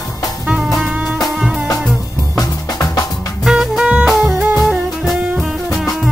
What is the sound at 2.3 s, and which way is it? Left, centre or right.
Music, left.